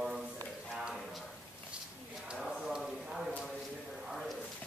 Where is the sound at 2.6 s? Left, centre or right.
Centre.